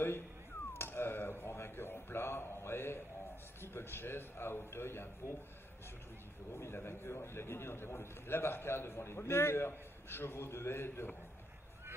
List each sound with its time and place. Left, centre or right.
0.7 s a sound: left
3.6 s a man's voice: left
6.5 s a man's voice: left